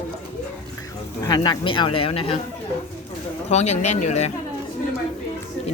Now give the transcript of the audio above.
อาหารหนักไม่เอาแล้วนะคะ ท้องยังแน่นอยู่เลย